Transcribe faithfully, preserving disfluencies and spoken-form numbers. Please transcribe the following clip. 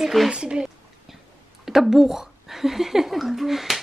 Это бух. Бух.